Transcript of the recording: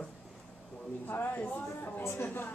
Four means Para is four.